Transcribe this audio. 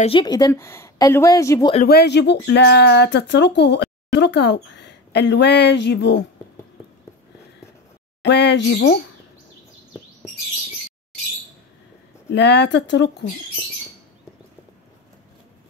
إذن الواجب لا تتركه، الواجب واجب لا تتركه.